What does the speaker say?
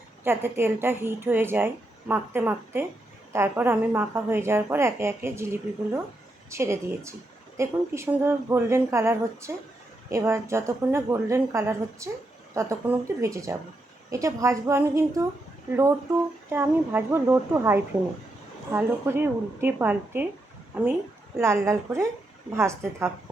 যাতে তেলটা হিট হয়ে যায় মাখতে মাখতে। তারপর আমি মাখা হয়ে যাওয়ার পর একে একে জিলিপিগুলো ছেড়ে দিয়েছি। দেখুন কি সুন্দর গোল্ডেন কালার হচ্ছে। এবার যতক্ষণ না গোল্ডেন কালার হচ্ছে ততক্ষণ অবধি ভেজে যাব। এটা ভাজবো আমি কিন্তু লো টু, এটা আমি ভাজবো low to high ফ্লেমে। ভালো করে উল্টে পাল্টে আমি লাল লাল করে ভাজতে থাকবো।